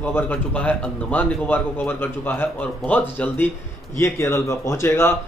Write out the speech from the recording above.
Cover कर चुका है, अंडमान निकोबार को कवर कर चुका है और बहुत जल्दी ये केरल में पहुंचेगा।